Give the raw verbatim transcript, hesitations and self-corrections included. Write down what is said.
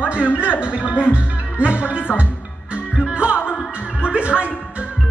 อดื่มเลือดมึงเป็นคนแรกและคนที่สอง คือพ่อมึงคุณวิชัย